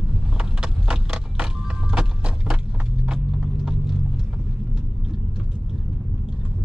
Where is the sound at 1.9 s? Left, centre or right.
Centre.